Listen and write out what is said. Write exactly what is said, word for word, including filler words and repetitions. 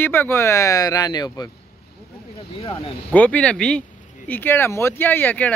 पे राने ऊपर गोभी ने भी ई केड़ा मोतिया या केड़ा?